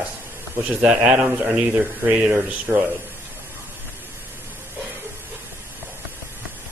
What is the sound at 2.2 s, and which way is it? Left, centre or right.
Speech, centre.